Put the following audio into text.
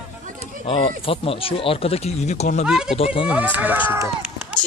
Aa, Fatma, şu arkadaki unicorn'a bir odaklanır mısın bak şurada.